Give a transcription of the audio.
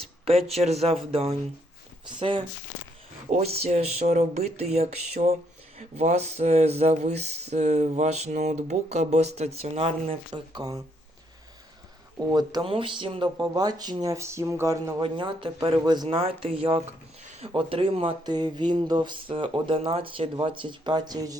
Диспетчер завдань. Все. Ось що робити, якщо у вас завис ваш ноутбук або стаціонарне ПК. От, тому всім до побачення, всім гарного дня. Тепер ви знаєте, як отримати Windows 11 25.